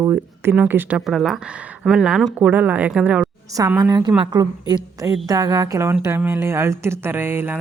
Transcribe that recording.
ತಿನ್ನೋಕೆ ಇಷ್ಟಪಡಲ್ಲ. ಆಮೇಲೆ ನಾನು ಕೊಡಲ್ಲ, ಯಾಕಂದರೆ ಅವಳು ಸಾಮಾನ್ಯವಾಗಿ ಮಕ್ಕಳು ಎದ್ದಾಗ ಕೆಲವೊಂದು ಟೈಮಲ್ಲಿ ಅಳ್ತಿರ್ತಾರೆ, ಇಲ್ಲ.